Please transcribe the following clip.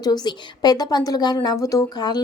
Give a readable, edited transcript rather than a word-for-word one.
చూసి పెద్ద పంతులు గారు నవ్వుతూ కారులో.